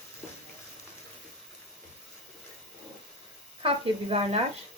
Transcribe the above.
Kapya biberler.